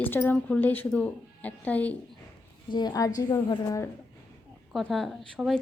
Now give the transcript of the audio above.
Instagram খুললেই শুধু একটাই যে আরজিকর ঘটনার কথা সবাই।